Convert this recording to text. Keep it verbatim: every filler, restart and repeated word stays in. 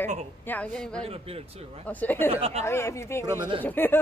Oh, Yeah, I'm getting better. we're gonna beat her too, right? Oh shit. I mean, if you beat me. 그러면은.